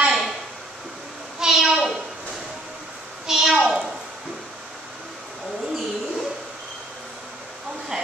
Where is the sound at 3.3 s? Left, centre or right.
Centre.